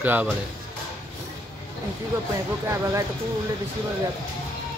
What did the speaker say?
ကဘၣ်လဲၣ်။ ထံၣ်ပပှဲၤဖိကဘၣ်ဂၤတကူလၢတဆံဘၣ်ဂၤ။